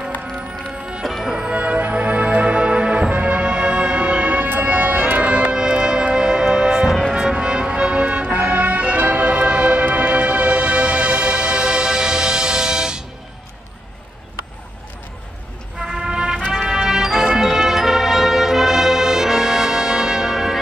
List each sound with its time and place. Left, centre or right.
1.0 s music: centre
1.3 s music: centre
6.9 s music: centre
7.2 s music: centre
15.8 s music: centre